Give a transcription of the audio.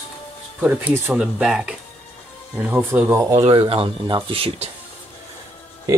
Just put a piece from the back and hopefully it'll go all the way around and out the chute.